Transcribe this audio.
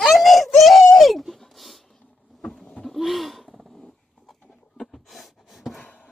Anything!